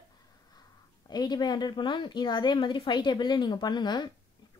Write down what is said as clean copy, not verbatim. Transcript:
80 by 100 போனால் இது அதே மாதிரி 5 டேபிள்லேயே நீங்கள் பண்ணுங்கள்.